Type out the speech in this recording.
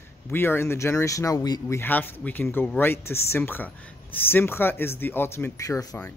We are in the generation now, we can go right to Simcha. Simcha is the ultimate purifying.